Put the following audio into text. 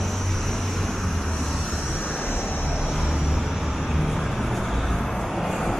(no speech)